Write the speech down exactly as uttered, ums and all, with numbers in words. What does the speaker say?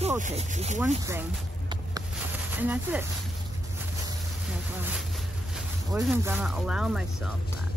All it takes is one thing, and that's it. I wasn't gonna allow myself that.